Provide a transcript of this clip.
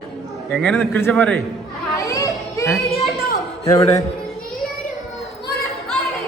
എങ്ങനെ നിക്കണിച്ച പറയേ. എവിടെ?